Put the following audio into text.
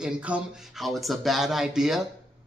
Income, how it's a bad idea.